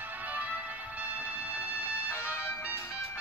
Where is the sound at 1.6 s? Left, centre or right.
Left.